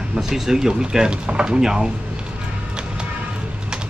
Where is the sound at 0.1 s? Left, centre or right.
Centre.